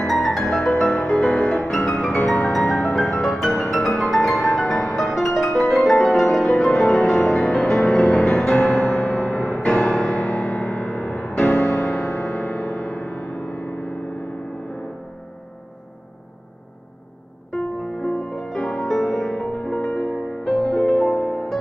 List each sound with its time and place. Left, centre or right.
0.0 s music: centre; by 13.4 s left
13.5 s music: left
17.5 s music: centre
19.5 s music: left
20.6 s music: centre
21.2 s music: centre